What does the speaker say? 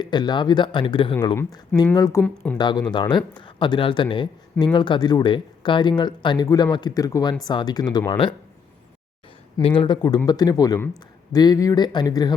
എല്ലാവിധ അനുഗ്രഹങ്ങളും നിങ്ങൾക്കും ഉണ്ടാകുന്നതാണ്. അതിനാൽ തന്നെ നിങ്ങൾക്കതിലൂടെ കാര്യങ്ങൾ അനുകൂലമാക്കി തീർക്കുവാൻ സാധിക്കുന്നതുമാണ്. നിങ്ങളുടെ കുടുംബത്തിന് പോലും ദേവിയുടെ അനുഗ്രഹം.